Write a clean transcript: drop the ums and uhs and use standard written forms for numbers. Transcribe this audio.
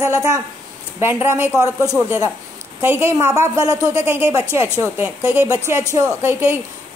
चला था, बांद्रा में एक औरत को छोड़ दिया था। कहीं कहीं माँ बाप गलत होते हैं, कहीं कहीं बच्चे अच्छे होते हैं, कहीं कहीं बच्चे अच्छे हो, कहीं कहीं।